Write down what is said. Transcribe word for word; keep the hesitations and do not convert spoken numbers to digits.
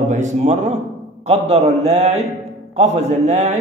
اسم مرة. قدر اللاعب، قفز اللاعب.